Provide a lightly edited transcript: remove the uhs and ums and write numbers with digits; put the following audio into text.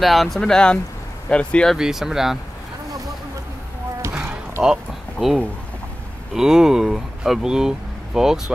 Down, simmer down. Got a CR-V, simmer down. I don't know what we're looking for. Oh, ooh, ooh, a blue Volkswagen.